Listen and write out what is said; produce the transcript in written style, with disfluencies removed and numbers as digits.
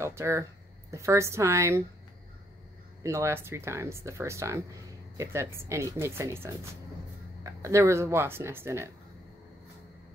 Shelter. The first time in the last three times, the first time, if that's makes any sense, there was a wasp nest in it.